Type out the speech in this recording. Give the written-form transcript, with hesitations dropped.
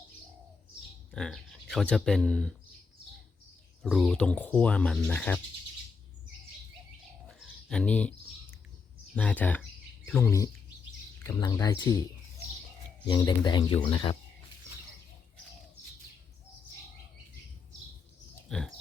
เขาจะเป็น รูตรงขั้วมันนะครับ อันนี้ น่าจะพรุ่งนี้ กำลังได้ที่ ยังแดงๆอยู่นะครับ